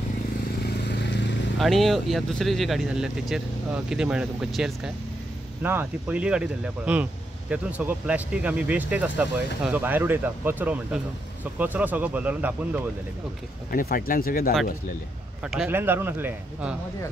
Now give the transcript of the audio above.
आनी ह्या दुसरी जी गाडी धरल्या तेचेर कितें मेळ्ळें तुमकां? चेर्स काय? ना, ती पयली गाडी धरल्या पळय, तेतून सगळो प्लास्टीक आमी वेस्टेज आसता पळय, जो भायर उडयता कचरो म्हणटा तो, सो कचरो सगळो भरलो धापून दवरलेले. ओके. आनी फाटल्यान सगळे दारू आसलेले. फाटल्यान दारू नासले.